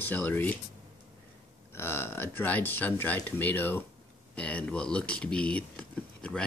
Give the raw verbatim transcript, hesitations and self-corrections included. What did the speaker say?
Celery, uh, a dried sun-dried tomato, and what looks to be the rest.